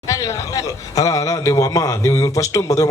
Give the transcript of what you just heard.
ಅಲ್ವಾ? ಅಲ್ಲ ಅಲ್ಲ, ನೀವು ಅಮ್ಮ, ನೀವು ಇವ್ರು ಫಸ್ಟ್ ಒಂದು ಮದುವೆ.